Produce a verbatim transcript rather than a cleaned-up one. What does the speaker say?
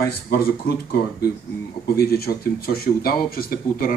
Państwu bardzo krótko jakby opowiedzieć o tym, co się udało przez te półtora